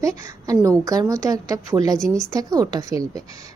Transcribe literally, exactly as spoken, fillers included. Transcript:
আর নৌকার মতো একটা ফোলা জিনিস থাকে, ওটা ফেলবে।